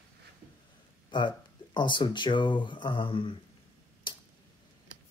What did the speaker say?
But also Joe.